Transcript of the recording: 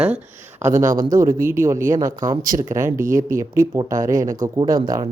அதை நான் வந்து ஒரு வீடியோலேயே நான் காமிச்சிருக்கிறேன். டிஏபி எப்படி போட்டார், எனக்கு கூட அந்த.